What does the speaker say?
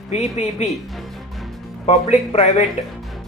PPP, public private.